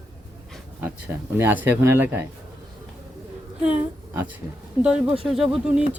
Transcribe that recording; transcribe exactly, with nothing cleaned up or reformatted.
আচ্ছা, উনি আছে এখন এলাকায়? হ্যাঁ। আছে। দশ বছর যাবত উনি।